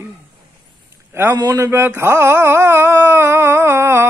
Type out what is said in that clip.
এমন ব্যথা।